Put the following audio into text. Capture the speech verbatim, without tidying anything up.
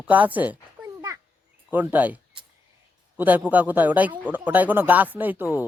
পোকা আছে? কোনটায়? কোথায় পোকা কোথায়? ওটাই ওটাই কোনো গাছ নেই তো।